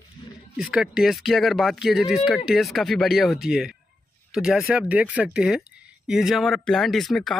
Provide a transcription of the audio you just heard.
इसका टेस्ट की अगर बात की जाए तो इसका टेस्ट काफ़ी बढ़िया होती है। तो जैसे आप देख सकते हैं ये जो हमारा प्लांट, इसमें।